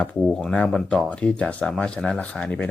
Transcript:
ภูของหน้าบอลต่อที่จะสามารถชนะราคานี้ไป